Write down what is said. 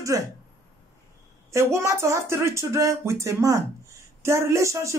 A woman to have three children with a man, their relationship.